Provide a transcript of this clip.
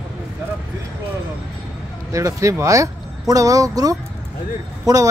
एउटा फिल्म भयो, पूर्ण भयो गुरु, पूर्ण।